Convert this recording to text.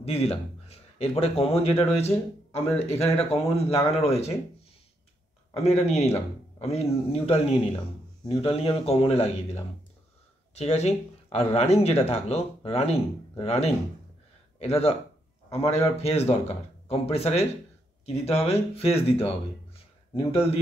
দিয়ে দিলাম। এরপরে কমন যেটা রয়েছে, আমার এখানে একটা কমন লাগানো রয়েছে, আমি এটা নিয়ে নিলাম, আমি নিউট্রাল নিয়ে নিলাম, নিউট্রাল নিয়ে আমি কমনে লাগিয়ে দিলাম, ঠিক আছে। আর রানিং যেটা থাকলো, রানিং এটা তো আমার এবার ফেজ দরকার, কম্প্রেসারের কী দিতে হবে, ফেজ দিতে হবে। নিউট্রাল দিয়ে।